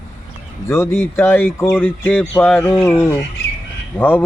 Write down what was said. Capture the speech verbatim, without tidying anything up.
যদি তাই করতে পারো ভব।